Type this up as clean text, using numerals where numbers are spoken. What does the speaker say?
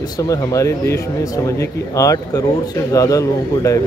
इस समय हमारे देश में समझिए कि 8 करोड़ से ज़्यादा लोगों को डायबिटीज।